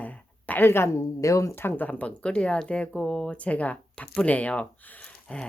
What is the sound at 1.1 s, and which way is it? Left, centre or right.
Speech, left.